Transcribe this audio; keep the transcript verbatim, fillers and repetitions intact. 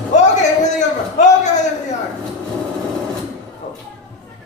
Okay, here they come from. Okay, there they are. Oh.